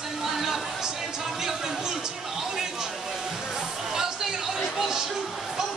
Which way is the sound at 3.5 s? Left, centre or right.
Centre.